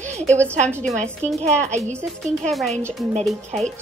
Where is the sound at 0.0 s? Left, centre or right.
Right.